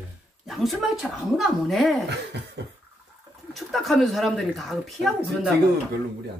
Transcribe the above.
양수마이차 아무나 못해. 춥다 하면서 사람들이 다 피하고 그런단 말이야. 지금은 별로 물이 안.